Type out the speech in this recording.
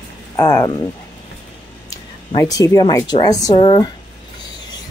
My TV on my dresser.